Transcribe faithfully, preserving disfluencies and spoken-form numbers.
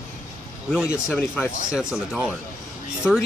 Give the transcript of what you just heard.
We only get seventy-five cents on the dollar. thirty.